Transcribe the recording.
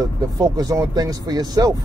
to focus on things for yourself.